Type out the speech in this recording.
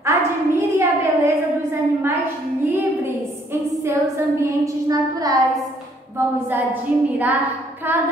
Admire a beleza dos animais livres em seus ambientes naturais. Vamos admirar cada